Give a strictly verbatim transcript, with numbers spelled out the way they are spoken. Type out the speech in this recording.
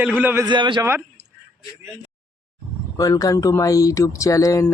তেলগুলো বেঁচে যাবে সবার। Welcome to my YouTube channel.